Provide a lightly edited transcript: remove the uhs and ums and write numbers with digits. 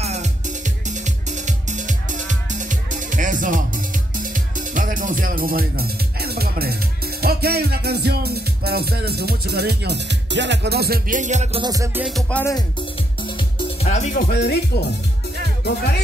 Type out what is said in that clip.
Eso. No sé cómo se llama, compadrito. Ven para acá, hombre. Ok, una canción para ustedes con mucho cariño. Ya la conocen bien, ya la conocen bien, compadre. Al amigo Federico. Con cariño.